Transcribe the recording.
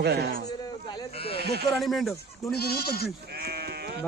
बोकर आणि मेंढ दोन्ही मिळून 25.